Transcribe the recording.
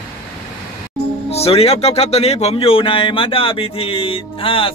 สวัสดีครับครับตอนนี้ผมอยู่ใน Mazda BT 5